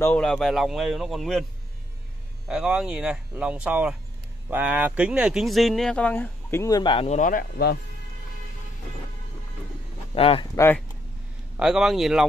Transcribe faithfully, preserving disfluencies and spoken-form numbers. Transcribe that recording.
Đâu là về lòng đây nó còn nguyên. Đấy, các bác nhìn này, lòng sau này. Và kính này kính zin nhé các bác nhé, kính nguyên bản của nó đấy. Vâng. À, đây. Đấy, các bác nhìn lòng.